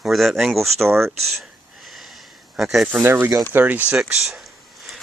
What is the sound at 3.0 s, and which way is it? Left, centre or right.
Speech, right.